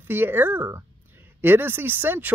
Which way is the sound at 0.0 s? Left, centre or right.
Right.